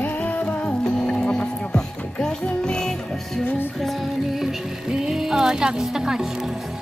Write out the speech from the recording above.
Вопрос не вопрос. Каждый миг во всем хранишь. Так, стаканчик.